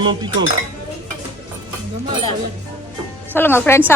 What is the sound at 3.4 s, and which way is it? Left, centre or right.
Speech, centre.